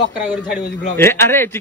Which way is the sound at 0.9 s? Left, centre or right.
Centre.